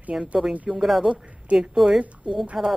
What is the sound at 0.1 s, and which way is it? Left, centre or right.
Speech, right.